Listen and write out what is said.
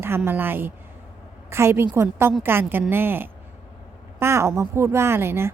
ทำอะไร ใครเป็นคนต้องการกันแน่ ป้าออกมาพูดว่าอะไรนะ